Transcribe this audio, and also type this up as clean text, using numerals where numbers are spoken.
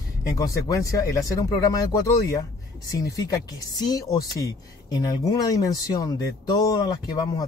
En consecuencia, el hacer un programa de 4 días significa que sí o sí, en alguna dimensión de todas las que vamos a